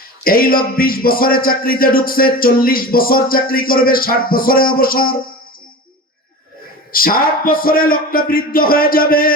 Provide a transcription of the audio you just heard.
এই লোক 20 বছরে চাকরিতে ঢুকছে, 40 বছর চাকরি করবে, 60 বছরে অবসর। 60 বছরে লোকটা বৃদ্ধ হয়ে যাবে।